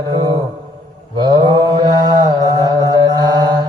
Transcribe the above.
ဗုဒ္ဓသာသနာ